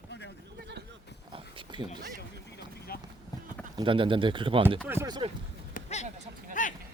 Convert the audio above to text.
아, keeping 언제? 안돼, 안돼, 안돼, 안돼. 그렇게 하면 안돼. Sorry, sorry, sorry.